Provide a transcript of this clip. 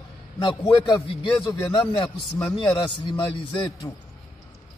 Na kuweka vigezo vya namna ya kusimamia rasilimali zetu.